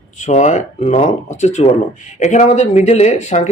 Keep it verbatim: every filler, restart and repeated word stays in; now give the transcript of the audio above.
ছয় নং হচ্ছে চুয়ান্ন। এখানে আমাদের মিডলে।